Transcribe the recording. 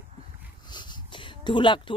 ทุลักทุ